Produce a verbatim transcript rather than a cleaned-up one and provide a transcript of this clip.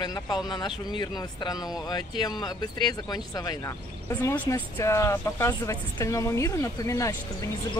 Напал на нашу мирную страну, тем быстрее закончится война. Возможность показывать остальному миру, напоминать, чтобы не забывать.